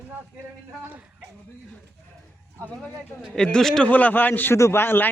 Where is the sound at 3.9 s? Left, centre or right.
Left.